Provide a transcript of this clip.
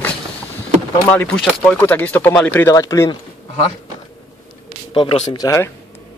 Pomaly púšťať spojku, takisto pomaly pridávať plyn. Aha. Poprosím ťa, hej?